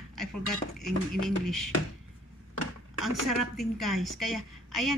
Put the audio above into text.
I forgot in English. Ang sarap din, guys. Kaya, ayan.